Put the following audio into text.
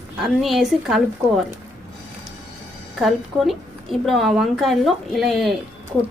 అన్నీ వేసి కలుపుకోవాలి. కలుపుకొని ఇప్పుడు ఆ వంకాయల్లో ఇలా.